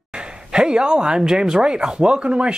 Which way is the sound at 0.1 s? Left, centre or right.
Right.